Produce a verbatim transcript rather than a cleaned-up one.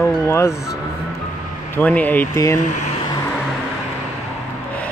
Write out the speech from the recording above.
Was twenty eighteen.